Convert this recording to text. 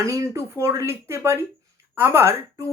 Into 4 লিখতে পারি, আবার 2।